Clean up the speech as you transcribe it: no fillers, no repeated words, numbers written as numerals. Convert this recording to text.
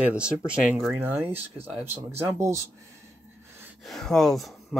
The Super Saiyan Green Eyes, because I have some examples of my